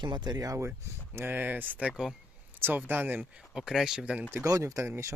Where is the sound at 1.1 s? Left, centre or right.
Right.